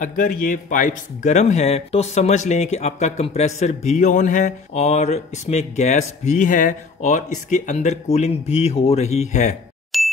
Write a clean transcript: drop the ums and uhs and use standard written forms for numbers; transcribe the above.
अगर ये पाइप्स गर्म हैं तो समझ लें कि आपका कंप्रेसर भी ऑन है और इसमें गैस भी है और इसके अंदर कूलिंग भी हो रही है।